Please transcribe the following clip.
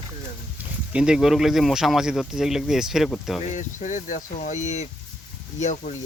কিন্তু এই গরুগুলো যে মশা মাছি ধরতে যেগুলো স্প্রে করতে হবে। ছেড়ে দেশো ইয়া করি।